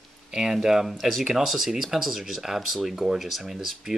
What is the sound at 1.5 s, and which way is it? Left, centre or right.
Speech, centre.